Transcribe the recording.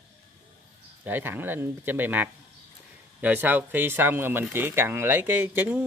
Để thẳng lên trên bề mặt. Rồi sau khi xong rồi mình chỉ cần lấy cái trứng.